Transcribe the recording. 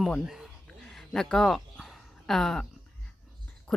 มน แล้วก็ คุณ